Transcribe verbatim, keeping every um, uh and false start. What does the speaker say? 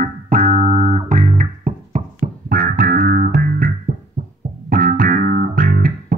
(no speech)